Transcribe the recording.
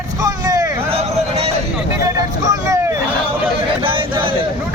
స్కూల్ని, ఇంటిగ్రేటెడ్ స్కూల్ని.